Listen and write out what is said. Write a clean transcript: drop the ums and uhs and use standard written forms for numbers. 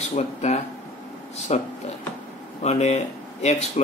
વત્તા 17 અને એક્સ.